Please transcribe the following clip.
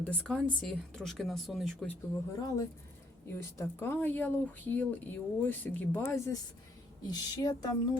Традесканції трошки на сонечку ось повигорали. І ось така Yellow Hill, і ось Гібазіс, і ще там, ну,